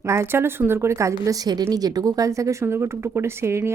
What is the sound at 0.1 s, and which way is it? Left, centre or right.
A woman's voice, right.